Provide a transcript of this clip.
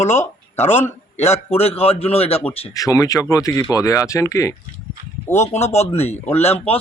হলো, কারণ এরা করে খাওয়ার জন্য এটা করছে। সমীর চক্রবর্তী কি পদে আছেন কি? ও কোনো পদ নেই, ওর ল্যাম্পস।